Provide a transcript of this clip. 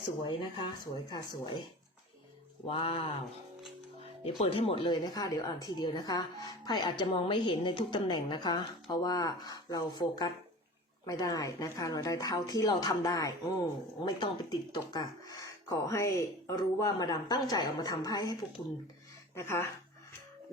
สวยนะคะ สวยค่ะสวย ว้าว เดี๋ยวเปิดให้หมดเลยนะคะ เดี๋ยวอ่านทีเดียวนะคะไพ่อาจจะมองไม่เห็นในทุกตำแหน่งนะคะ เพราะว่าเราโฟกัส ไม่ได้นะคะ เราได้เท่าที่เราทำได้ไม่ต้องไปติดตกอะ ขอให้รู้ว่ามาดามตั้งใจออกมาทำไพ่ให้พวกคุณนะคะ